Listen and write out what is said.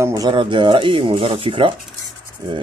مجرد رأي، مجرد فكرة.